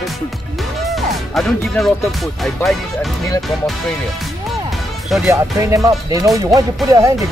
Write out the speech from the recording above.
Food. Yeah. I don't give them rotten food. I buy this millet from Australia. Yeah. So I train them up. They know you. Once you put their hand, they